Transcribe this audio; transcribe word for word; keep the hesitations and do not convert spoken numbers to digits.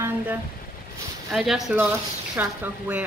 And I just lost track of where.